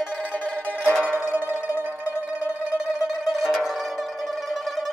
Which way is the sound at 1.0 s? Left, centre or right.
Right.